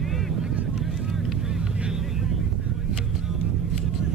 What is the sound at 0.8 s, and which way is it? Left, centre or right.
Boat, centre.